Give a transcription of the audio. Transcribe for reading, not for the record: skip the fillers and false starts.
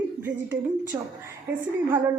Vegetable chop. Recipe ভালো।